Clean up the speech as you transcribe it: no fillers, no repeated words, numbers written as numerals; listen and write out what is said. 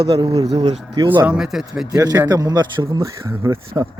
Kadar ıvır zıvır diyorlar mı? Zahmet etme, dinlen. Gerçekten bunlar çılgınlık ya Nurettin abi.